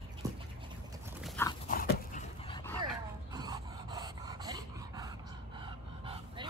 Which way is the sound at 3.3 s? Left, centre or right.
Centre.